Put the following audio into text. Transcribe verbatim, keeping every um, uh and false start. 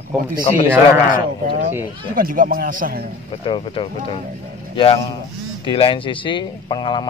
Kompetisi, Kompetisi ya, lokal. Kompetisi. Itu kan juga mengasah ya. Betul, betul, betul. Yang di lain sisi pengalaman.